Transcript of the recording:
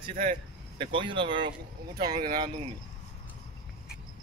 几台在广州那边，我专门给他弄的。